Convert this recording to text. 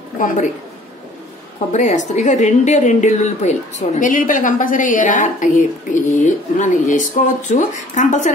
కొబ్బరి వేస్తారు. ఇక రెండే రెండు ఎల్లుల్లిపాయలు చూడండి. వెల్లుల్లిపాయలు కంపల్సరీ మనం వేసుకోవచ్చు కంపల్సరీ.